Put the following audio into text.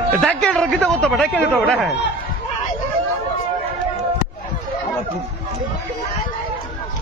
ডাকে কিতা করতে হবে, ডাকে দিতে হবে।